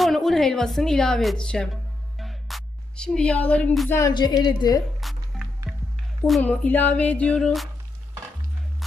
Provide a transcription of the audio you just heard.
Sonra un helvasını ilave edeceğim. Şimdi yağlarım güzelce eridi. Unumu ilave ediyorum.